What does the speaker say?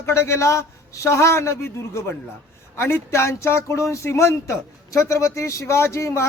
कडे गेला, शहानबी दुर्ग बनला आणि त्यांच्याकडून श्रीमंत छत्रपती शिवाजी.